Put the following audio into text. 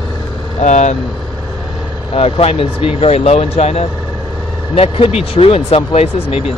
Crime is being very low in China. And that could be true in some places, maybe in